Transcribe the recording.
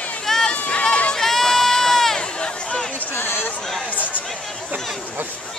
Go CHS!